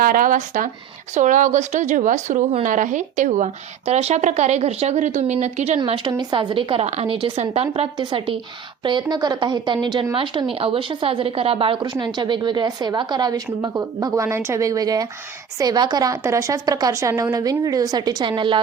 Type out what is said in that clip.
12 वाजता 16 ऑगस्ट जेव्हा सुरू होणार आहे तेव्हा. तर अशा प्रकारे घरच्या घरी तुम्ही नक्की जन्माष्टमी साजरी करा आणि जे संतान प्राप्तीसाठी प्रयत्न करत आहेत त्यांनी जन्माष्टमी अवश्य साजरी करा. बाळकृष्णांच्या वेगवेगळ्या सेवा करा, विष्णू भगवानांच्या वेगवेगळ्या सेवा करा. तर अशाच प्रकारच्या नवनवीन व्हिडिओसाठी चॅनलला.